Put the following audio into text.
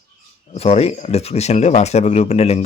Sorry, ഡിസ്ക്രിപ്ഷനിൽ WhatsApp ഗ്രൂപ്പിന്റെ link.